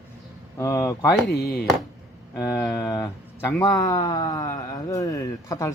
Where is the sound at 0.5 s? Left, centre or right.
Centre.